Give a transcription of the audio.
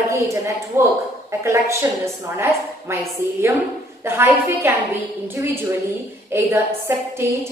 A network, a collection is known as mycelium. The hyphae can be individually either septate